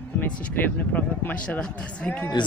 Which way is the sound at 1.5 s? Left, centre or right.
Centre.